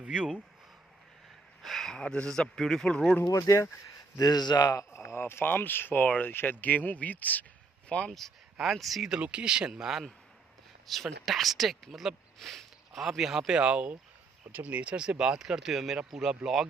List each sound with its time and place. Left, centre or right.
0.0 s speech: right
1.6 s a sound: centre
2.0 s a man's voice: centre
3.3 s speech: left
4.9 s a sound: left
5.2 s speech: left
6.0 s speech: left
7.9 s speech: left
8.6 s speech: centre
9.2 s speech: centre
10.9 s speech: centre
12.4 s a sound: centre
13.0 s speech: centre
13.5 s speech: right